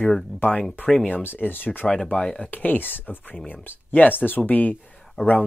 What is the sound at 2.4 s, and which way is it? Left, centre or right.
Speech, left.